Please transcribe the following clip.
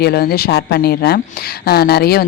வீடியோவில் வந்து ஷேர் பண்ணிடுறேன். நிறைய வந்து.